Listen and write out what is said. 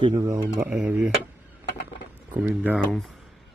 Around that area, coming down.